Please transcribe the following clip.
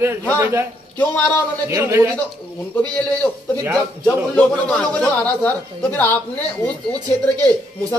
हाँ, क्यों मारा उन्होंने? फिर वो भी तो उनको भी जेल भेजो। तो फिर जब उन लोगों ने दो लोगों ने मारा सर, तो फिर आपने उस क्षेत्र के मुसलमान।